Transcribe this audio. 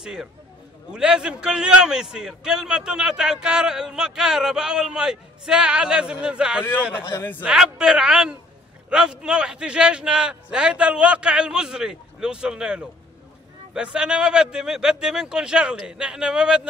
يصير، ولازم كل يوم يصير، كل ما تنقطع الكهرباء أو المي ساعة لازم ننزل على الشارع نعبر عن رفضنا واحتجاجنا لهيدا الواقع المزري اللي وصلنا له. بس أنا ما بدي منكم شغله، نحن ما بدنا.